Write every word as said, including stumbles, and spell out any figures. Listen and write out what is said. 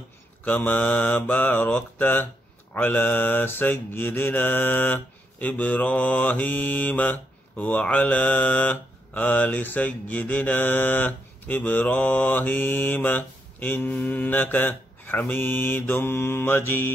كما باركت على سيدنا إبراهيم وعلى آل سيدنا إبراهيم إنك حميد مجيد.